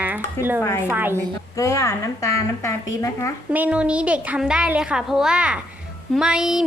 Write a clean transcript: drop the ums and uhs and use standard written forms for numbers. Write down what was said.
ขึ้น เลยไฟ เราไม่ต้องเกลือน้ำตาลน้ำตาลปี๊บนะคะ เมนูนี้เด็กทำได้เลยค่ะ เพราะว่าไม่